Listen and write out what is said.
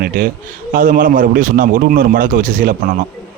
பண்ணிவிட்டு அது மேலே மறுபடியும் சுண்ணாம்பு போட்டு இன்னொரு மடக்கை வச்சு சீலை பண்ணணும்.